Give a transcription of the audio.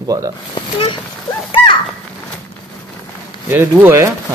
Nampak tak? Dia ada dua ya.